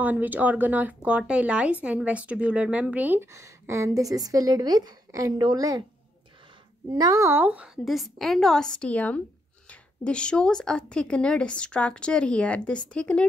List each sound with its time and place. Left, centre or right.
0.0 s speech: right
3.2 s a woman's voice: right
6.9 s speech: right
7.2 s speech: right
7.4 s speech: centre
7.7 s a woman's voice: centre